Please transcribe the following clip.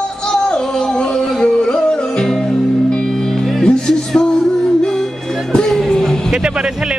¿Qué te parece el